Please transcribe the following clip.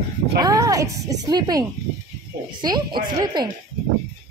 Ah, it's sleeping. See? It's sleeping.